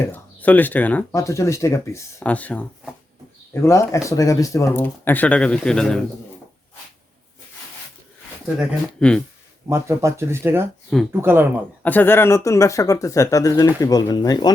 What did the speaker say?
40 টাকা না? মাত্র 40 টাকা পিস। আচ্ছা। এগুলা 100 টাকা বেচতে পারবো। 100 টাকা বিক্রি করা যাবে। তো দেখেন, মাত্র 45 টাকা, টু কালার মাল। আচ্ছা, যারা নতুন ব্যবসা করতে চায় তাদের জন্য কি বলবেন ভাই?